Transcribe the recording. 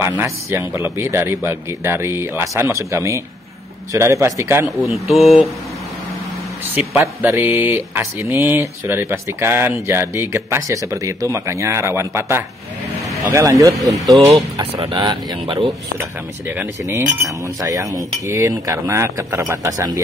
Panas yang berlebih dari lasan maksud kami. Sudah dipastikan untuk sifat dari as ini sudah dipastikan jadi getas ya seperti itu, makanya rawan patah. Oke, lanjut untuk as roda yang baru sudah kami sediakan di sini. Namun sayang mungkin karena keterbatasan.